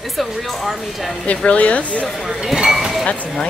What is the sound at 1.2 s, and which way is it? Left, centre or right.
Speech, left.